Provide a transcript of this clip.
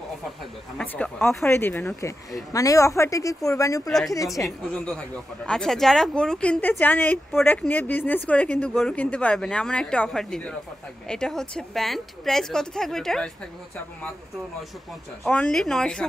Offer থাকবে, আজকে অফারে দিবেন। ওকে, মানে এই অফারটা কি কোরবানি উপলক্ষে দিচ্ছেন? পর্যন্ত থাকবে অফারটা। আচ্ছা, যারা গরু কিনতে চান এই প্রোডাক্ট নিয়ে বিজনেস করে কিন্তু গরু কিনতে পারবেন, এমন একটা অফার দিবে। এটা হচ্ছে প্যান্ট, প্রাইস কত থাকবে এটার? প্রাইস থাকবে হচ্ছে আপু মাত্র 950। অনলি 900।